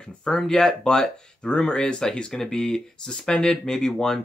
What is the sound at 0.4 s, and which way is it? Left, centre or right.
Speech, centre.